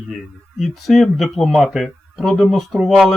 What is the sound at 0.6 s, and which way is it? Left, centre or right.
Speech, centre.